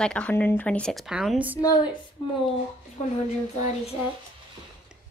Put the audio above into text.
Like £126. No, it's more. It's 136.